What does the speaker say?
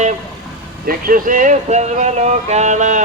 చక్షుషే సర్వలోకానాం.